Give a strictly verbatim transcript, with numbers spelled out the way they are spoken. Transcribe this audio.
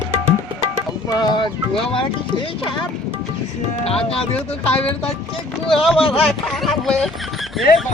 আব্বা, গুয়া মারা কি সেই স্বাদ! কাকা যেহেতু খাইবে চাচ্ছে, গুয়া মারা খাবে।